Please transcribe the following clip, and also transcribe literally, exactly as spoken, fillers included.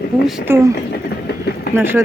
Пусто. Наша.